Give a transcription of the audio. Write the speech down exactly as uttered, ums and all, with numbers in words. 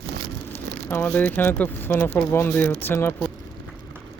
আমাদের এখানে তো স্নোফল বন্ধই হচ্ছে না।